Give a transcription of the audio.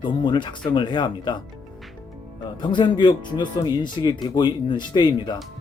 논문을 작성을 해야 합니다. 평생교육 중요성 인식이 되고 있는 시대입니다.